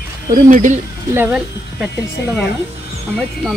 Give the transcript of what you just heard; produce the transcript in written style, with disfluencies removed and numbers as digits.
ഒരു middle level petals ഉള്ളതാണ് നമ്മൾ.